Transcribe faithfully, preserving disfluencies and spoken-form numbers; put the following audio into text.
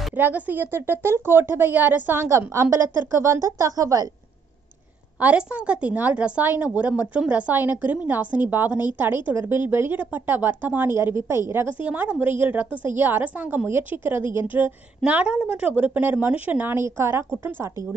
ரகசிய திட்டத்தில் கோட்டபய அரசாங்கம் அம்பலத்திற்கு வந்த தகவல். அரசாங்கத்தினால் ரசாயன உரம் மற்றும் ரசாயன கிருமி நாசினி பாவனை தடை தொடர்பில் வெளியிடப்பட்ட வர்த்தமானி அறிவிப்பை ரகசியமான முறையில் ரத்து செய்ய அரசாங்கம் முயற்சிக்கிறது என்று நாடாளுமன்ற உறுப்பினர் மனுஷ நாணயக்காரா குற்றம் சாட்டியுள்ளார்.